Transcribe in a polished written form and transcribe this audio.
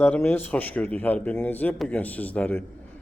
Xoş gördük hər birinizi. Bu gün sizləri